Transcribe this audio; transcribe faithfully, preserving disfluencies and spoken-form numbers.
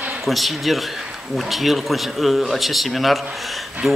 Consider util acest seminar.